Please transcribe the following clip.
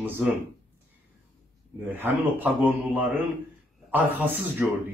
Həmin o paqonluların arxasız gördüyü.